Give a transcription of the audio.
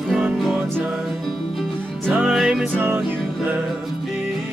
One more time, time is all you left.